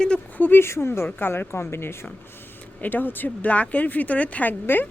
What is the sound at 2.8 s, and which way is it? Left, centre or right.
A woman's voice, left.